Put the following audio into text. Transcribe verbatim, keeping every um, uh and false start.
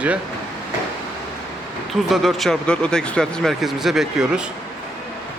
Tuzla dört çarpı dört Oto Ekspertiz merkezimize bekliyoruz.